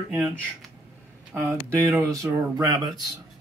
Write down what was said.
Inch dadoes or rabbets.